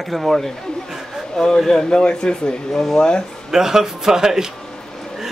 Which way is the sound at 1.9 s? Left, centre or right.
Left.